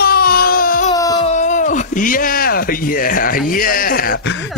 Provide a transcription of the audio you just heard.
Yeah.